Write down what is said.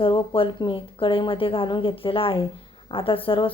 सर्व पल्प मी कढईमध्ये घालून घेतलेला आहे. आता सर्व.